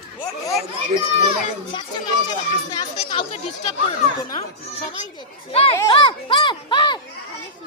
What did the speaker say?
বাচ্চা বাচ্চা, আস্তে আস্তে, কাউকে ডিস্টার্ব করে ঢুকো না, সবাই দেখছে।